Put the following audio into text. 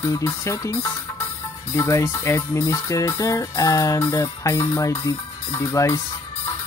Security settings, device administrator, and find my device.